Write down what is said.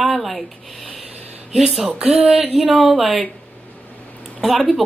Like, you're so good, you know, like, a lot of people